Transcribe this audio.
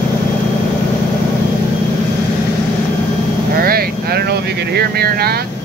All right, I don't know if you can hear me or not.